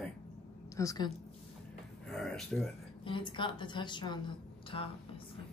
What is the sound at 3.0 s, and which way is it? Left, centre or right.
A woman's voice, centre.